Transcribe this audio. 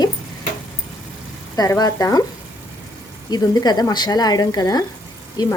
తర్వాత ఇది ఉంది కదా మసాలా ఆడడం కదా, ఈ.